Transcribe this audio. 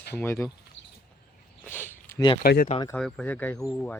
સમય તો નીકળે છે તાણે ખબર પછી ગાય હું.